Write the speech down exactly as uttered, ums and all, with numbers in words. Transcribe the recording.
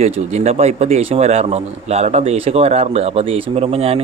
ചോദിച്ചു, ജിന്റപ്പ ഇപ്പം ദേഷ്യം വരാറുണ്ടോന്ന്. ലാലേട്ടാ ദേഷ്യമൊക്കെ വരാറുണ്ട്. അപ്പോൾ ദേഷ്യം വരുമ്പോൾ ഞാൻ.